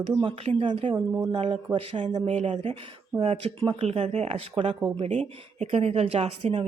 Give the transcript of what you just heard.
ಮಕ್ಕಳಿಂದ ಅಂದರೆ ಒಂದು 3-4 ವರ್ಷದಿಂದ ಮೇಲೆ ಆದರೆ, ಚಿಕ್ಕ ಮಕ್ಳಿಗಾದರೆ ಅಷ್ಟು ಕೊಡೋಕೆ ಹೋಗಬೇಡಿ. ಯಾಕಂದರೆ ಇದ್ರಲ್ಲಿ ಜಾಸ್ತಿ ನಾವು.